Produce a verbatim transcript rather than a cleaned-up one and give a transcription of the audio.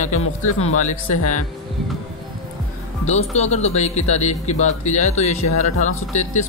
के मुख्तलिफ ममालिक से है। दोस्तों, अगर दुबई की तारीख़ की बात की जाए तो ये शहर अठारह सौ तैंतीस।